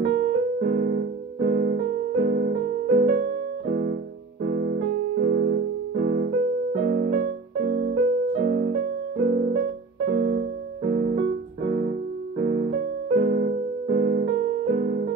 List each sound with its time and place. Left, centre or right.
0.0 s piano: right
4.5 s music: right